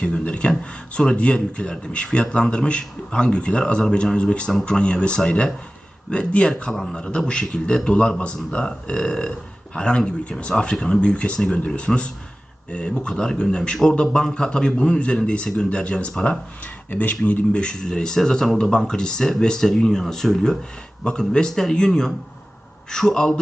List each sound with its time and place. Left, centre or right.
0.0 s speech: left